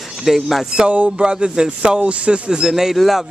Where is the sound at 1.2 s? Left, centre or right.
Centre.